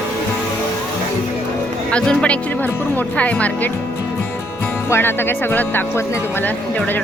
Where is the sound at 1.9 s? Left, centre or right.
Centre.